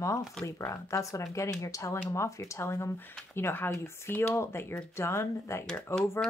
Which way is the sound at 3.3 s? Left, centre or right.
Left.